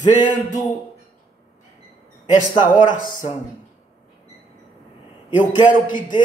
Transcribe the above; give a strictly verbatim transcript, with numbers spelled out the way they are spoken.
Vendo esta oração, eu quero que Deus